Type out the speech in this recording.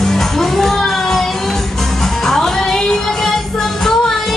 Come on. I wanna hear you guys some noise.